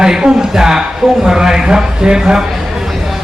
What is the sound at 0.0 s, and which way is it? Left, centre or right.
Speech, centre.